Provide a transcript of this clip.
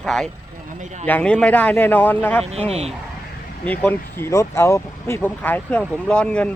ขาย อย่างนั้นไม่ได้ อย่างนี้ไม่ได้แน่นอนนะครับ ไม่ได้แน่ๆ มีคนขี่รถเอาพี่ผมขายเครื่องผมร้อนเงิน